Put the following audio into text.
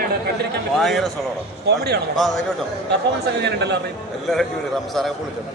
കണ്ടിരിക്കാൻ? ഭയങ്കര രസമുള്ള പടം. കോമഡിയാണോ? ആ, അതിലോട്ടോ. പെർഫോമൻസ് ഒക്കെ എങ്ങനെയുണ്ട് എല്ലാവരുടെയും? എല്ലാവരും അടിപൊളി. റംസാനൊക്കെ പൊളിച്ചിട്ടുണ്ട്.